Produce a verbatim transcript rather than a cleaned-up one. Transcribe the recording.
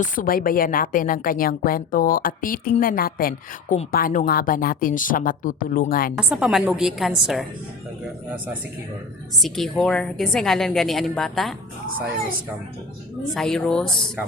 Subaybayan natin ang kanyang kwento at titingnan natin kung paano nga ba natin siya matutulungan. Asa pa man mo gikan, sir? Taga, uh, sa Siquijor. Siquijor. Kinsay ngalan gani aning bata? Cyrus Campo. Cyrus.